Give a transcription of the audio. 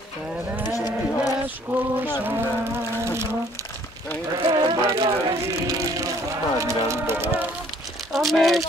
Ferenyes kosárba.